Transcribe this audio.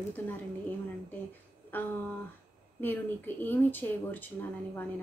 అడుగుతున్నారండి. ఏమనంటే, నేను నీకు ఏమి చేయగోరుచున్నానని వానిని.